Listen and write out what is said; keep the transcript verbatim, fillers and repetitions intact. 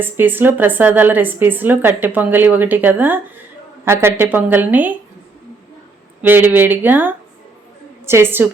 రెసిపీస్లో, ప్రసాదాల రెసిపీస్లో కట్టె పొంగలి ఒకటి కదా. ఆ కట్టె పొంగల్ని వేడి వేడిగా చేసి చూ.